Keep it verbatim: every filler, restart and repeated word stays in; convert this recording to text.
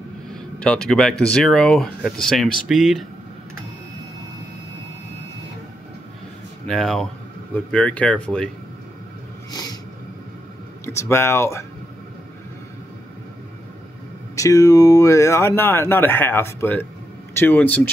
Tell it to go back to zero at the same speed. Now, look very carefully. It's about two, uh, not, not a half, but two and some